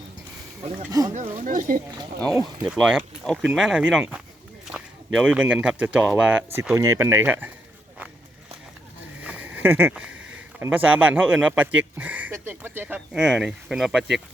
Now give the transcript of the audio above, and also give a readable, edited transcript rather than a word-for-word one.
เอาเรียบร้อยครับ เอาขึ้นมาแล้วพี่น้อง เดี๋ยวไปเบิ่งกันครับ จะจ่อว่าสิโตใหญ่ปานใดครับ คันภาษาบ้านเขาเอิ้นว่าปลาเจ็ก ปลาเจ็ก ปลาเจ็กครับ เออ นี่เพิ่นว่าปลาเจ็ก